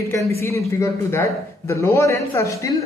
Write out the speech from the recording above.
It can be seen in figure 2 that the lower ends are still